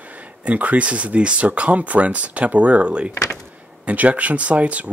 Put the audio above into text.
Increases the circumference temporarily. Injection sites.